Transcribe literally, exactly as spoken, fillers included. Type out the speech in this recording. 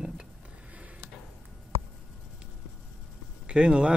Okay, and the last